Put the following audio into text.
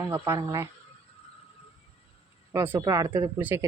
இங்கே பாருங்களேன், இவ்வளோ சூப்பராக. அடுத்தது புளிச்சக்கீரை.